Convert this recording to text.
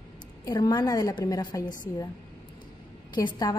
hermana de la primera fallecida, que estaba